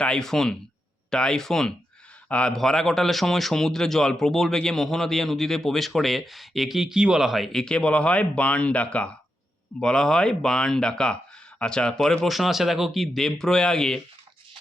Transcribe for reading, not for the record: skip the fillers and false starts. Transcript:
Typhoon. Typhoon. আর ভরা কটালের সময় সমুদ্রের জল প্রবল বেগে মোহনা দিয়ে নদীতে প্রবেশ করে, একে কি বলা হয়? একে বলা হয় বান ডাকা, বলা হয় বান ডাকা। আচ্ছা, পরের প্রশ্ন আছে দেখো কি, দেবপ্রয়াগে।